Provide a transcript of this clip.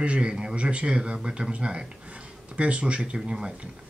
Уже все об этом знают. Теперь слушайте внимательно.